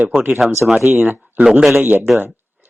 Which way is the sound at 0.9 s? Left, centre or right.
Right.